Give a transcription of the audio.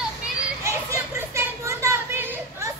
യേശു ക്രിസ്തൻ പൂന്തോപ്പിൽ.